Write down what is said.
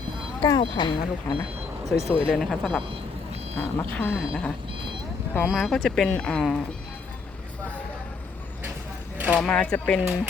9,000นะลูกค้านะสวยๆเลยนะคะสำหรับ มะค่านะคะ ต่อมาจะเป็น